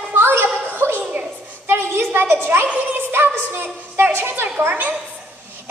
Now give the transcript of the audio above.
The quality of the coat hangers that are used by the dry cleaning establishment that returns our garments.